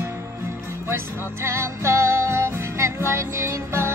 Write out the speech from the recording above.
Where small town thug and lightning.